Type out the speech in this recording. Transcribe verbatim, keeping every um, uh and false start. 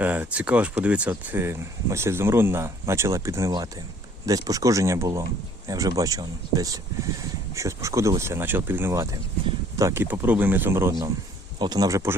Е, Цікаво ж подивитися, от е, ось ізумрудна почала підгнивати. Десь пошкодження було, я вже бачу, он десь щось пошкодилося, почало підгнивати. Так, і попробуємо ізумрудну. От вона вже.